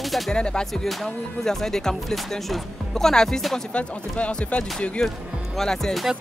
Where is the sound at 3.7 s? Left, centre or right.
Left.